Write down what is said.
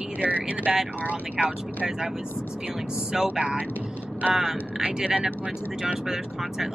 Either in the bed or on the couch because I was feeling so bad. I did end up going to the Jonas Brothers concert.